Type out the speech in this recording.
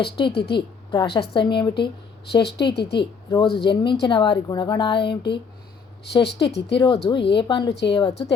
షష్ఠి తిథి ప్రాశస్త్యం ఏమిటి? షష్ఠి తిథి రోజు జన్మించిన వారి గుణగణాలు ఏమిటి? షష్ఠి తిథి రోజు ఏ పనులు చేయవచ్చు?